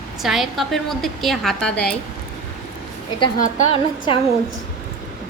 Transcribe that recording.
চায়ের কাপের মধ্যে কে হাতা দেয়? এটা হাতা না চামচ?